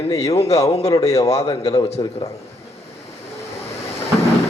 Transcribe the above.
இவங்க அவங்களுடைய வாதங்களை வச்சிருக்கிறாங்க.